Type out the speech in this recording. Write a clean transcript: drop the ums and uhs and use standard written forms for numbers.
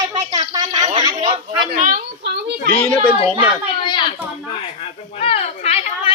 ไปกลับมาตามหาไปแล้ว ของพี่ ดีนะเป็นผมอ่ะ ขายทั้งวัน.